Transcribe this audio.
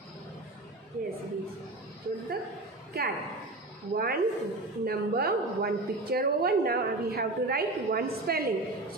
Yes, we put the cat. One number, one picture over. Now we have to write one spelling.